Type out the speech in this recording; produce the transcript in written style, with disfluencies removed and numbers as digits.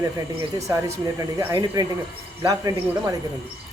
Printing అయితే, సారీస్ మీద printing, iron printing, block printing కూడా మా దగ్గర ఉంది.